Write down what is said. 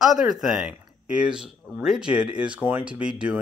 Other thing is Ridgid is going to be doing